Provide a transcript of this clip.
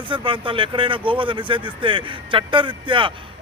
ప్రాంతాల్లో ఎక్కడైనా గోవధ నిషేధిస్తే చట్టరీత్యా